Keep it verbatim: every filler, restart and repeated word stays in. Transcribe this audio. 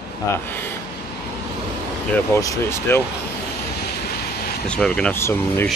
Ah, Leopold Street still. This is where we're gonna have some new